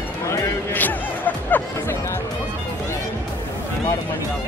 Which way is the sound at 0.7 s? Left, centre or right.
Left.